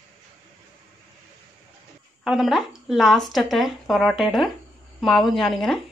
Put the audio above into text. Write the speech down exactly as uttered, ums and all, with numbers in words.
അപ്പോൾ നമ്മുടെ ലാസ്റ്റത്തെ പൊറോട്ടയുടെ മാവും ഞാനിങ്ങനെ